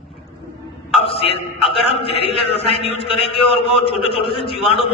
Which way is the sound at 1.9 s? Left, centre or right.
Left.